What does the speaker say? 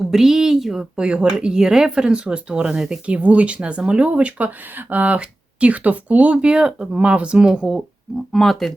Брій, по її референсу створений такий вулична замальовочка. Ті, хто в клубі, мав змогу мати.